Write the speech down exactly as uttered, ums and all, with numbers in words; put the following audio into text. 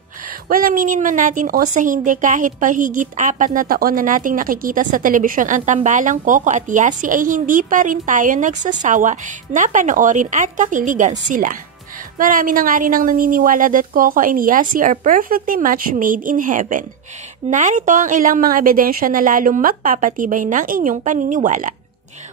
Well, aminin man natin o sa hindi, kahit pahigit apat na taon na nating nakikita sa telebisyon ang tambalang Coco at Yassi ay hindi pa rin tayo nagsasawa na panoorin at kakiligan sila. Marami na nga rin ang naniniwala that Coco and Yassi are perfectly match made in heaven. Narito ang ilang mga ebidensya na lalong magpapatibay ng inyong paniniwala.